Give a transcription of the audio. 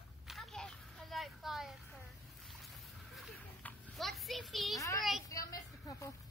Okay. I like fire. Let's see if the Easter egg. Still missed a couple.